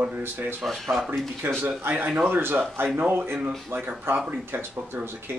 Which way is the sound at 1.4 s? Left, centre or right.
Right.